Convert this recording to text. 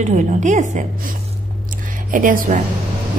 ধৰি লওঁ, ঠিক আছে? এতিয়া চোৱা।